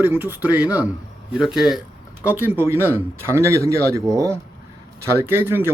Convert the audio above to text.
응축수 드레인은 이렇게 꺾인 부분은 장력이 생겨가지고 잘 깨지는 경우.